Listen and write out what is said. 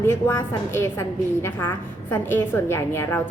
เรียกว่า Sun A Sun B นะคะ Sun A ส่วนใหญ่เนี่ยเรา